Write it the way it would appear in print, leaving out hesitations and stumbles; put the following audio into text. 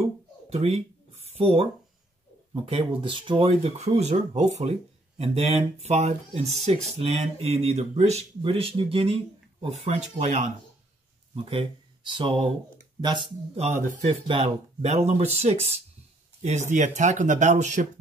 3, 4. Okay, we'll destroy the cruiser, hopefully. And then 5 and 6 land in either British New Guinea or French Guiana. Okay, so that's the fifth battle. Battle number 6 is the attack on the battleship.